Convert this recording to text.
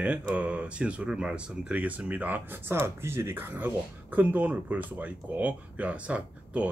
신수를 말씀드리겠습니다. 사학 기질이 강하고 큰 돈을 벌 수가 있고, 사학 또.